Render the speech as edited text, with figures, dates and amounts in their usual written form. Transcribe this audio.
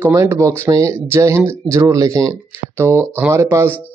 Comment box में जय हिंद जरूर लिखें। तो हमारे पास।